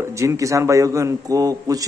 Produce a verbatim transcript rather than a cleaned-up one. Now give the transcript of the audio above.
जिन किसान भाइयों को उनको कुछ।